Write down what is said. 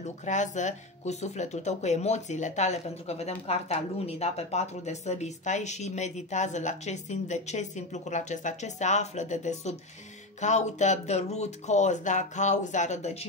Lucrează cu sufletul tău, cu emoțiile tale, pentru că vedem cartea lunii, da, pe 4 de săbii, stai și meditează la ce simt, de ce simt lucrul acesta, ce se află de desubt. Caută the root cause, da, cauza, rădăcina.